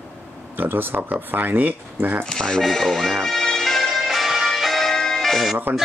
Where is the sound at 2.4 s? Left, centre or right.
Centre.